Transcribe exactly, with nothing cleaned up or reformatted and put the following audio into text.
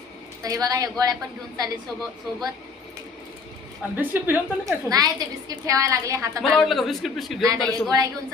तर हे बघा, हे गोळ्या पण घेऊन चालले सोबत सोबत. आणि बिस्किट बी घेऊन चालले काय सोबत? नाही, ते बिस्किट ठेवायला लागले हातात. मला वाटलं का बिस्किट बिस्किट घेऊन चालले नाही नाही, हे सोबत. गोळ्या घेऊन.